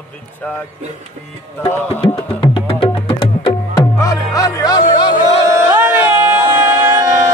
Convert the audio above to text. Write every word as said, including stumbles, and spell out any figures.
बिछा के पीता।